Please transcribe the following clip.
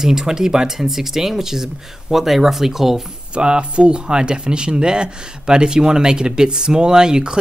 1920 by 1016, which is what they roughly call full high definition there. But if you want to make it a bit smaller, you click